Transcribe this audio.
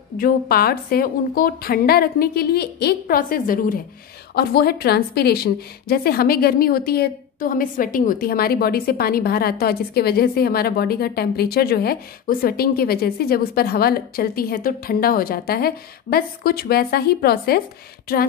जो पार्ट्स है उनको ठंडा रखने के लिए एक प्रोसेस ज़रूर है और वो है ट्रांसपिरेशन। जैसे हमें गर्मी होती है तो हमें स्वेटिंग होती है, हमारी बॉडी से पानी बाहर आता है, जिसके वजह से हमारा बॉडी का टेम्परेचर जो है वो स्वेटिंग की वजह से जब उस पर हवा चलती है तो ठंडा हो जाता है। बस कुछ वैसा ही प्रोसेस।